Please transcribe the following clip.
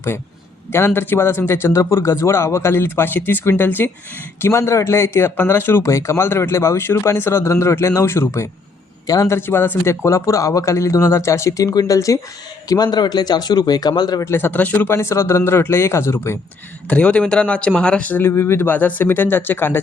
रुपये. त्यानंतरची बाजार समिती आहे चंद्रपूर गजवड, आवक आलेली 530 क्विंटलची, किमान दर भेटले ते 1500 रुपये, कमाल दर भेटले 2200 रुपये आणि सर्वात दर भेटले 900 रुपये. त्यानंतरची बाजार समिती आहे कोल्हापूर, आवक आलेली 2403 क्विंटलची, किमान दर भेटले 400 रुपये, कमाल दर भेटले 1700 रुपये आणि सर्वात दर भेटले 1000 रुपये. तर हे होते मित्रांनो आजचे महाराष्ट्रातील विविध बाजार समित्यांचे आजचे कांद्याचे.